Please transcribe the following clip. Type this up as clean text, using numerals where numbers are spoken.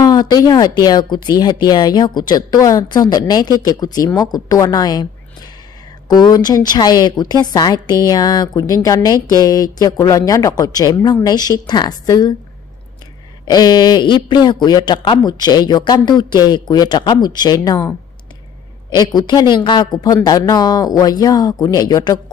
Twb yog hais tias kuv txiv hais tias yog kuv tseem tuaj txog ntawm neb thiab ces kuv txiv muab kuv tua no. Kuv ntshai ntshai kuv thiaj xav hais tias kuv nco nco neb ces cia kuv los nyob nraum qaum tsev mloog neb sib tham xwb. Es ib pliag kuv yuav rov qab mus tsev, yuav kaj ntug ces kuv yuav rov qab mus tsev no. Es kuv thiaj li nqa kuv phau ntawv no uas yog kuv niam yuav rau.